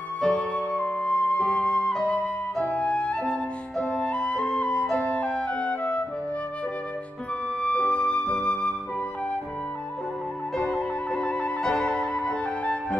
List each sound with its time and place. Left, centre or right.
0.2 s flute: left
2.5 s music: left
7.6 s flute: left
10.5 s music: centre